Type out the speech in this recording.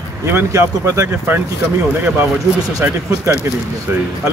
Even कि आपको पता है कि फ़ंड की कमी होने के बावजूद भी सोसाइटी खुद करके दे रही है।